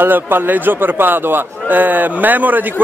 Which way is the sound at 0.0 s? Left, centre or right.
Right.